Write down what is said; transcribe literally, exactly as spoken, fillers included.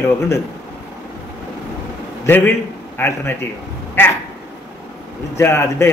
ഉണ്ട്, devil alternative. ഒരു ജാതി.